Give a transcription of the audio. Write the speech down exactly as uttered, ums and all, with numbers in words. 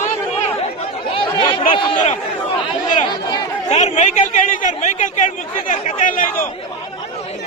ಬಿಡ ಸುಂದರ ಸುಂದರ sir, Michael ಕೇಳಿ sir, Michael ಕೇಳಿ ಮುಗಿಸಿ ಸರ್, ಕತೆ ಎಲ್ಲ ಇದು.